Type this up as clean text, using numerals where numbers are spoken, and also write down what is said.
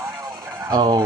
Oh.